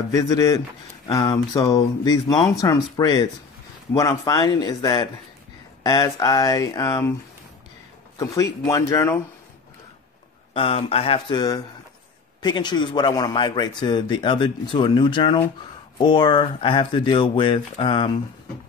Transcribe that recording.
Visited. So these long-term spreads, what I'm finding is that as I complete one journal, I have to pick and choose what I want to migrate to a new journal, or I have to deal with